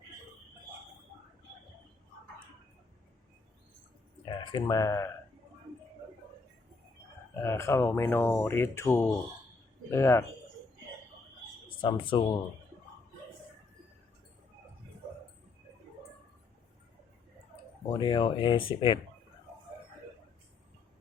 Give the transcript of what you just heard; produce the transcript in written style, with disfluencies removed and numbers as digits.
ขึ้นมา เข้าเมนู Read to เลือก Samsung โมเดล A11